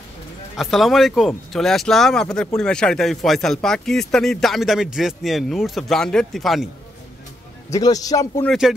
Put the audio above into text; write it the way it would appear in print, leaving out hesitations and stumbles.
আসসালামু আলাইকুম, চলে আসলাম আপনাদের পূর্ণিমার শাড়িতে। আমি ফয়সাল, পাকিস্তানি দামি দামি ড্রেস নিয়ে, নুরস ব্র্যান্ডেড তিফানি, যেগুলো সম্পূর্ণ রয়েছে।